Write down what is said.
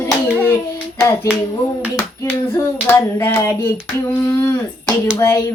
തസി കുടിക്കും സുഗന്ധടിക്കും തിരുവൈ.